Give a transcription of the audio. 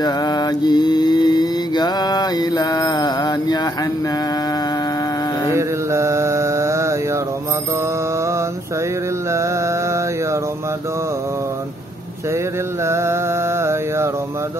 Daji gailan ya Hanan. Sairillah ya Ramadan, Sairillah ya Ramadan, Sairillah ya Ramadan.